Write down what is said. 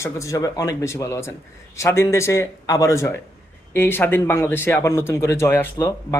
আশা করছি সবাই অনেক বেশি ভালো আছেন। স্বাধীন দেশে আবারও জয়। এই স্বাধীন বাংলাদেশে আবার নতুন করে জয় আসলো।